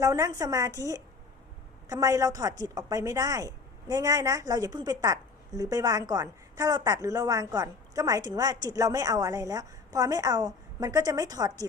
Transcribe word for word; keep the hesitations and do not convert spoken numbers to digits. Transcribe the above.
เรานั่งสมาธิ ทำไมเราถอดจิตออกไปไม่ได้ ง่ายๆนะ เราอย่าเพิ่งไปตัดหรือไปวางก่อน ถ้าเราตัดหรือเราวางก่อน ก็หมายถึงว่าจิตเราไม่เอาอะไรแล้ว พอไม่เอามันก็จะไม่ถอดจิต